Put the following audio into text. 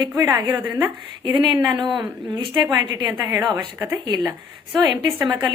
Liquid ಆಗಿರೋದ್ರಿಂದ ಇದನ್ನೇನು ನಾನು ಇಷ್ಟೇ ಕ್ವಾಂಟಿಟಿ ಅಂತ ಹೇಳೋ ಅವಶ್ಯಕತೆ ಇಲ್ಲ. So empty ಸ್ಟಮಕಲ್ಲಿ.